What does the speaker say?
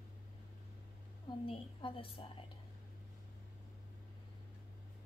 On the other side.